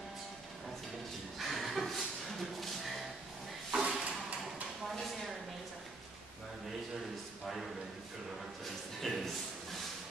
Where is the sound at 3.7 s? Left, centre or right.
Centre.